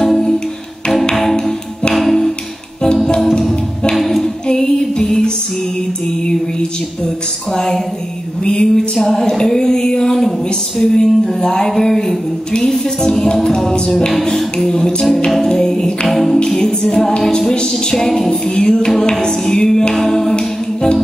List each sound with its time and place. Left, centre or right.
0.0 s music: centre
1.3 s music: centre
2.0 s music: centre
3.3 s music: centre
3.9 s a sound: centre
4.5 s music: centre
7.5 s a sound: centre
13.7 s music: centre
14.1 s a sound: centre
16.1 s music: centre
16.4 s a sound: centre
19.9 s music: centre